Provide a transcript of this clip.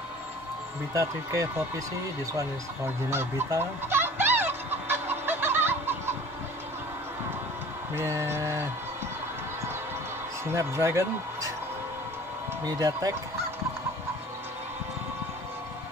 Beta 3K for PC. This one is original beta. Yeah. Snapdragon, MediaTek.